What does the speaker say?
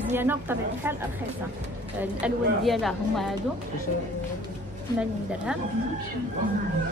مزيانه وبطبيعة الحال رخيصة. الألوان ديالها هما هادو 80 درهم.